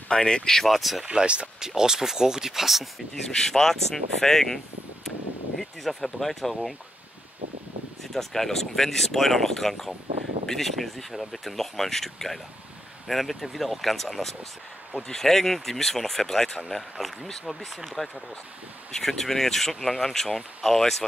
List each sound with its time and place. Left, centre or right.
0.1 s speech: centre
0.7 s speech: centre
1.0 s speech: right
1.8 s speech: centre
3.3 s speech: centre
5.6 s speech: centre
8.0 s speech: centre
16.6 s speech: centre